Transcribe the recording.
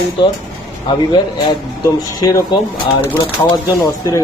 কবুতর হাবিবের একদম সেরকম, আর এগুলো খাওয়ার জন্য অস্থির।